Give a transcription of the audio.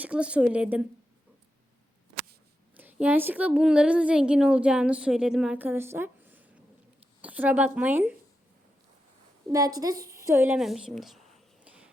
Yanlışlıkla söyledim. Yanlışlıkla bunların zengin olacağını söyledim arkadaşlar. Kusura bakmayın. Belki de söylememişimdir.